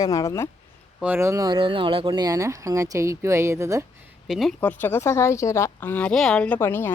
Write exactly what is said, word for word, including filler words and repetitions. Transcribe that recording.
നടന്ന് ഓരോന്ന് ഓരോന്ന് അവളെ കൊണ്ട് ഞാൻ അങ്ങ് ചെയ്യിക്കുകയാണ് ചെയ്തത്. പിന്നെ കുറച്ചൊക്കെ സഹായിച്ചു. ഒരു അര ആളുടെ പണി ഞാൻ.